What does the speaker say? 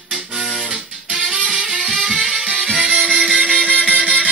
(no speech)